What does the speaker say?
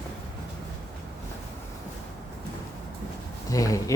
네.